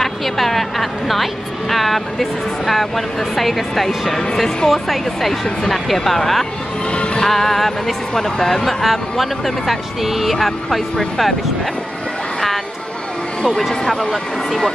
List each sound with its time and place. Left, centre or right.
0.0 s a sound: centre
3.3 s speech: centre
7.2 s music: centre
8.6 s speech: centre
14.1 s speech: centre